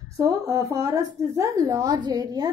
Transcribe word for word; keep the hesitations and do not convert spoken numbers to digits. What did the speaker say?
So uh, forest is a large area.